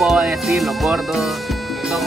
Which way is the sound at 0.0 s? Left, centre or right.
Centre.